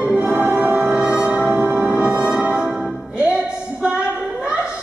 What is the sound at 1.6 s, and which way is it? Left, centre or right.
Music, right.